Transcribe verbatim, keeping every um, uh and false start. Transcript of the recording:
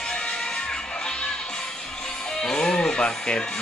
Oh, bucket.